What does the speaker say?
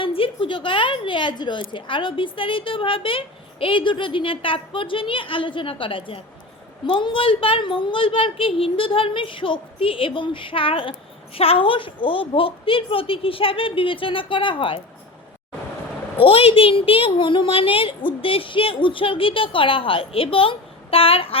হনুমানজির পুজো করার রেওয়াজ রয়েছে। আরও বিস্তারিতভাবে এই দুটো দিনের তাৎপর্য নিয়ে আলোচনা করা যাক। মঙ্গলবারকে হিন্দু ধর্মের শক্তি এবং সাহস ও ভক্তির প্রতীক হিসাবে বিবেচনা করা হয়। ওই দিনটি হনুমানের উদ্দেশ্যে উৎসর্গিত করা হয় এবং তার।